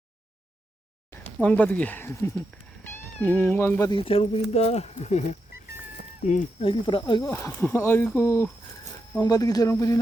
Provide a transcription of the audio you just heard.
왕바둑이. 왕바둑이 재롱 부린다. 아이고, 이뻐라. 아이고, 아이고, 왕바둑이 재롱 부리네.